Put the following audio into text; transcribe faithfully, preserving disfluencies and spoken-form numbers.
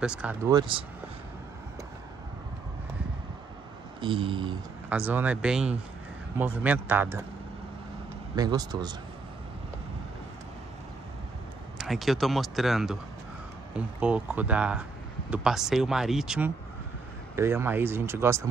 Pescadores. E a zona é bem movimentada, bem gostoso. Aqui eu tô mostrando um pouco da, do passeio marítimo. Eu e a Maísa, a gente gosta